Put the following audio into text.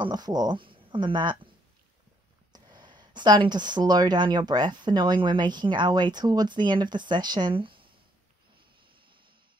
On the floor, on the mat. Starting to slow down your breath, knowing we're making our way towards the end of the session.